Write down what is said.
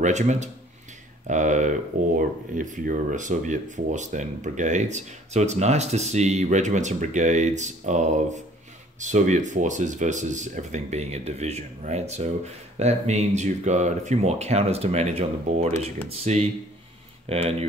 Regiment, or if you're a Soviet force, then brigades. So it's nice to see regiments and brigades of Soviet forces versus everything being a division, right? So that means you've got a few more counters to manage on the board, as you can see, and